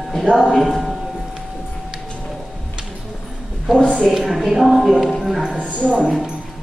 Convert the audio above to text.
L'odio. Forse anche l'odio è una passione.